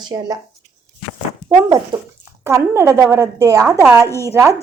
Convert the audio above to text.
ಅಲ್ಲ. 9. ಕನ್ನಡದವರದ್ದೇ ಆದ ಈ ರಾಜ್ಯ.